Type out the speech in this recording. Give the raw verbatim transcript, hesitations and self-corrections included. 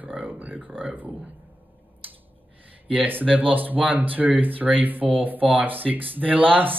Oval, Manuka Oval. Yeah, so they've lost one, two, three, four, five, six. Their last